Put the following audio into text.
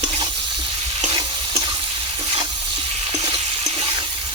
(no speech)